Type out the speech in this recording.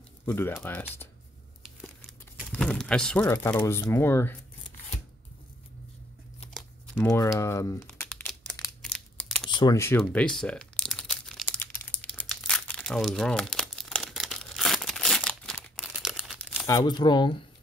We'll do that last. I swear I thought it was more Sword and Shield base set. I was wrong. I was wrong.